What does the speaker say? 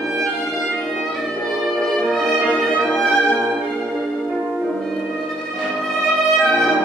(no speech)